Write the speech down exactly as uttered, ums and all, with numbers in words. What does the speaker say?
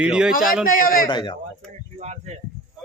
Video ચાલુ. નહીં હવે. ફોટા ચાલુ.